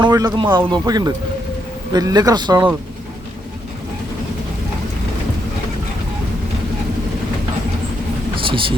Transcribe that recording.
വഴിയിലൊക്കെ മാവ് തോപ്പൊക്കെ ഉണ്ട്. വലിയ ക്രഷാണത്. ശിശി.